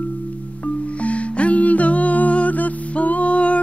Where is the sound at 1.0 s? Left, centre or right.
Left.